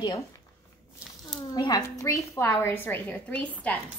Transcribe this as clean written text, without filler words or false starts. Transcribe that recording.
Do. We have three flowers right here, three stems.